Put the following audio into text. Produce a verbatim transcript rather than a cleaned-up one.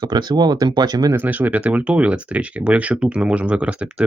Працювала, тим паче ми не знайшли п'ятивольтової L E D-стрічки, бо якщо тут ми можемо використати.